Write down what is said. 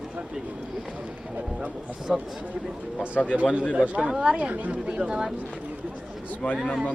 Passat. Passat yabancı değil başkanım. Var ya benim dayımda var. İsmail İnan'dan.